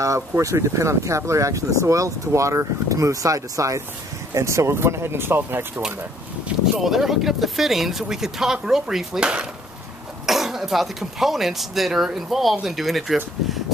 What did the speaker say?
Of course, we depend on the capillary action of the soil to water to move side to side, and so we went ahead and installed an extra one there. So while they're hooking up the fittings, we could talk real briefly about the components that are involved in doing a drip.